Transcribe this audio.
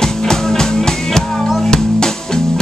Turning me out.